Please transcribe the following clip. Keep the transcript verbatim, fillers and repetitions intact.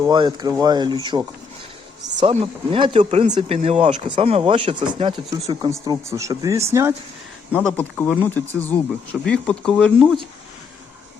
Відкриває лючок. Саме зняти його, в принципі, не важко. Саме важче — це зняти цю всю конструкцію. Щоб її зняти, треба подковернути ці зуби. Щоб їх подковернути,